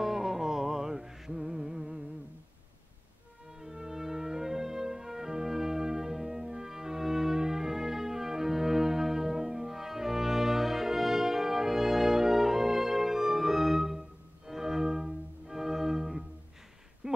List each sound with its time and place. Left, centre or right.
0.0 s music: centre
3.5 s music: centre
17.0 s a sound: right